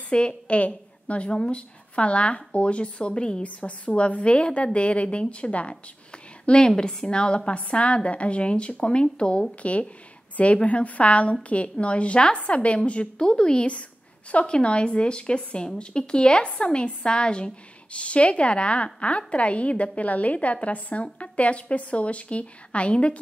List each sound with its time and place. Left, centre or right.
0.3 s a woman's voice: left
3.4 s a woman's voice: left